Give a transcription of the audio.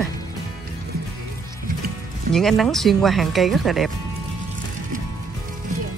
Những ánh nắng xuyên qua hàng cây rất là đẹp.